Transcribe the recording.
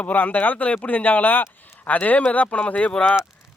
போகிறோம். அந்த காலத்தில் எப்படி செஞ்சாங்களோ அதே மாதிரி தான் இப்போ நம்ம செய்ய போகிறோம்.